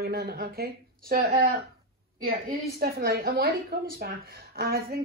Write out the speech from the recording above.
Okay, so yeah, it is definitely, and when it comes back, I think.